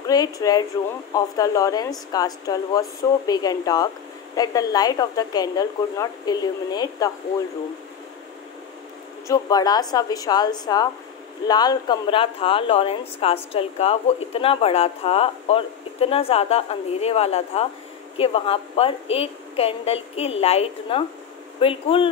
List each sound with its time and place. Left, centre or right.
0.0 s speech: centre
9.3 s a woman's voice: centre